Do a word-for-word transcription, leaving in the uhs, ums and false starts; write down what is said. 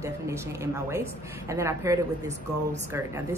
Definition in my waist, and then I paired it with this gold skirt. Now this